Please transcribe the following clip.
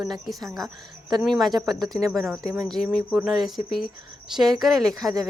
नक्की सांगा. तर मी माझ्या पद्धतीने बनवते, म्हणजे मी पूर्ण रेसिपी शेअर करेल एखाद्या.